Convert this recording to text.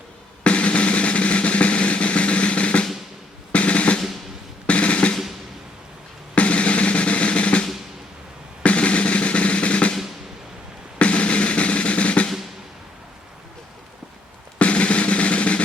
(no speech)